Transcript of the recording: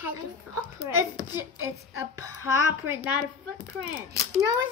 It's a paw print, not a footprint. No, it's